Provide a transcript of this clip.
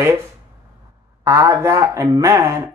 Either a man.